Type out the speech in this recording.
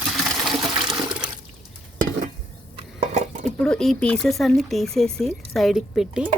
ఇప్పుడు ఈ పీసెస్ అన్ని తీసేసి సైడ్కి పెట్టి.